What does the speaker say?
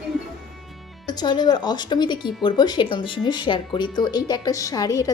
তো চলো এবার অষ্টমীতে কী পরবো সেটা তোমাদের সঙ্গে শেয়ার করি। তো এইটা একটা শাড়ি, এটা।